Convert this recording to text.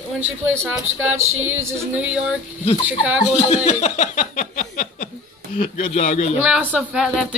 When she plays hopscotch, she uses New York, Chicago, LA. Good job, good job. Your mouth's so fat they have to.